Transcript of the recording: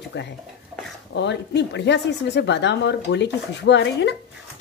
चुका है और इतनी बढ़िया सी इसमें से बादाम और गोले की खुशबू आ रही है ना।